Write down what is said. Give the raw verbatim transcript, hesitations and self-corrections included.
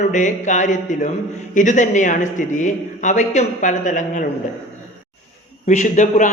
കാര്യത്തിലും ഇതുതന്നെയാണ് സ്ഥിതി. അവയ്ക്കും പല തലങ്ങളുണ്ട്. വിശുദ്ധ ഖുർആൻ.